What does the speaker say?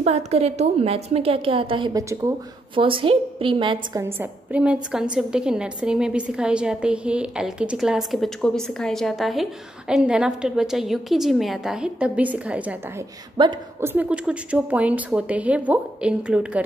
बात करें तो मैथ्स में क्या क्या आता है बच्चे को। फर्स्ट है pre maths concept. Pre maths concept देखिए नर्सरी में भी सिखाए जाते हैं, एलकेजी क्लास के बच्चों को भी सिखाया जाता है, and then after बच्चा यूकेजी में आता है तब भी सिखाया जाता है। बट उसमें कुछ कुछ जो पॉइंट्स होते हैं वो इंक्लूड कर।